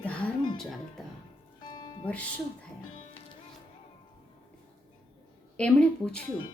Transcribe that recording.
ધારું ચાલતા વર્ષો થયા. એમણે પૂછ્યું.